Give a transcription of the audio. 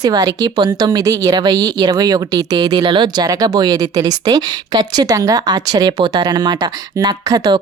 వారికి 19, 20, 21 తేదీలలో జరగబోయేది తెలిస్తే ఖచ్చితంగా ఆశ్చర్యపోతారనమాట. నక్కతో.